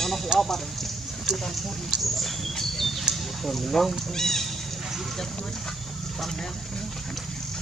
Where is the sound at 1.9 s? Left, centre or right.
Centre.